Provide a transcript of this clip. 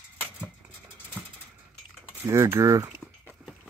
Yeah, girl.